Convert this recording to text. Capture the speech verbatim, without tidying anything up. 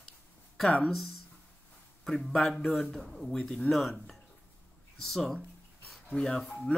Comes pre-bundled with Node. So we have.